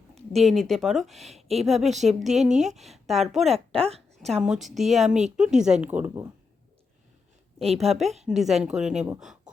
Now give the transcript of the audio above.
দিয়ে নিতে পারো। এইভাবে শেপ দিয়ে নিয়ে তারপর একটা চামচ দিয়ে আমি একটু ডিজাইন করব। এইভাবে ডিজাইন করে নেব।